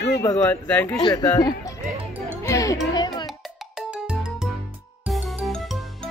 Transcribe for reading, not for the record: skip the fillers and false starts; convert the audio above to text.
You Bhagwan, thank you Shweta.